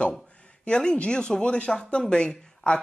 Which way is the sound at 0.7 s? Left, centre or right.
Left.